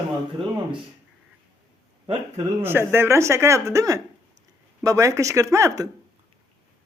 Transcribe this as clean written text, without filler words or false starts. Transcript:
Ama kırılmamış. Bak kırılmamış. Devran şaka yaptı değil mi? Babaya kışkırtma yaptın.